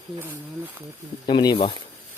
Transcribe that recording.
ยามมื้อนี้บ่